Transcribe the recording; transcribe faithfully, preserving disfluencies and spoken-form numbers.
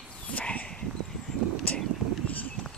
Five, two.